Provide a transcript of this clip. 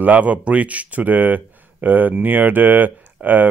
Lava breach to the near the